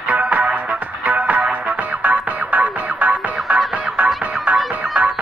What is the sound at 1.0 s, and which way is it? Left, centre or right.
Music, right.